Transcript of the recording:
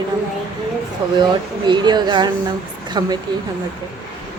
Video കാണണം, comment ചെയ്യണം എന്നൊക്കെ.